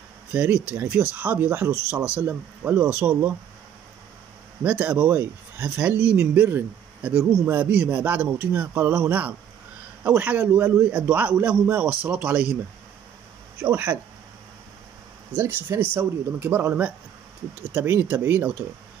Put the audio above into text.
فياريت يعني في صحابي راح للرسول صلى الله عليه وسلم وقال له يا رسول الله مات أبواي فهل لي من بر أبرهما بهما بعد موتهما؟ قال له نعم. أول حاجة قال له إيه؟ الدعاء لهما والصلاة عليهما. مش أول حاجة. لذلك سفيان الثوري وده من كبار علماء التابعين أو التابعين.